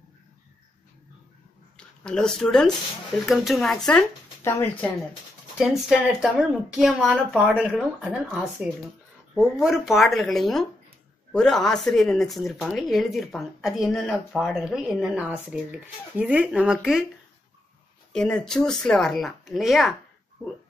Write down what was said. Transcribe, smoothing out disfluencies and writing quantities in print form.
Hello students, welcome to Maths and Tamil channel. 10th standard Tamil முக்கியமான பாடல்களும் அதன் ஆசிரியர்களும். ஒவ்வொரு பாடல்களையும் ஒரு ஆசிரியர் என்ன செஞ்சிருப்பாங்க, எழுதியிருப்பாங்க. அது என்னென்ன பாடல்கள், என்னென்ன ஆசிரியர்கள், இது நமக்கு என்ன சூஸ்ல வரலாம் இல்லையா?